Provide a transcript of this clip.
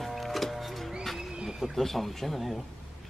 I'm gonna put this on the chimney though.